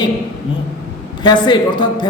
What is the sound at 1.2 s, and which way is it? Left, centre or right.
Speech, centre.